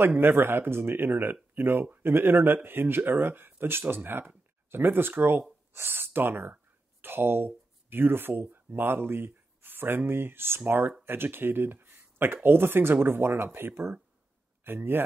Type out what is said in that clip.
Like never happens on the internet, you know, in the internet Hinge era, that just doesn't happen. So I met this girl, stunner, tall, beautiful, modelly, friendly, smart, educated, like all the things I would have wanted on paper. And yet,